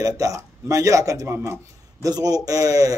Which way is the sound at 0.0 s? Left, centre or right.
Right.